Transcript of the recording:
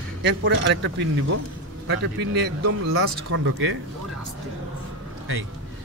এরপরে আরেকটা পিন নিব, আরেকটা পিন নিয়ে একদম লাস্ট খণ্ডকে এই।